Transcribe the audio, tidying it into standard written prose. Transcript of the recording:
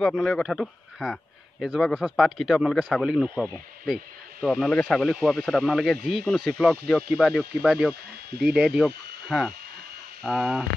আপোনালোকে কথাটো। হা, এইজোপা গছৰ পাত কেতিয়াও আপোনালোকে ছাগলীক নোখোৱাব দেই। তো আপোনালোকে ছাগলীক খোৱাৰ পিছত আপোনালোকে যিকোনো চিফ্লক্স দিয়ক, কিবা দিয়ক, কিবা দিয়ক, দি দে দিয়ক, হা।